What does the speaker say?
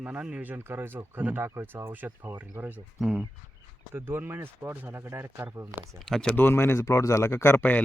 म्हणा नियोजन करायचो, खत टाकायचो, औषध फवारणी करायचो. तर 2 महिन्याच प्लॉट झाला का डायरेक्ट करपा येऊन जायचं. अच्छा, 2 महिन्याचा प्लॉट झाला का करपा यायला.